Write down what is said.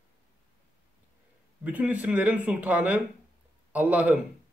Bütün isimlerin sultanı Allah'ım.